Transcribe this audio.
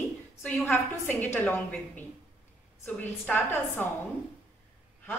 So you have to sing it along with me. So we'll start our song.